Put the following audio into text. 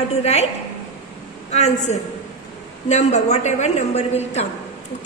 To write answer number, whatever number will come.